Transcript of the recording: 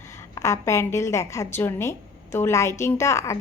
প্যান্ডেল দেখার জন্যে। তো লাইটিংটা।